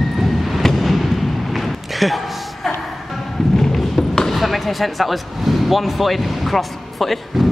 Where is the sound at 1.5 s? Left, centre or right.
Centre.